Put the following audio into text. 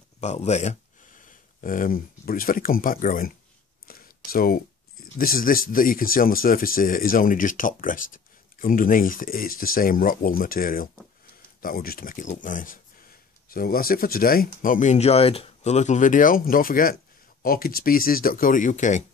About there. But it's very compact growing. So this that you can see on the surface here is only just top dressed. Underneath it's the same rockwool material. That will just make it look nice. So that's it for today. Hope you enjoyed the little video. Don't forget, orchidspecies.co.uk.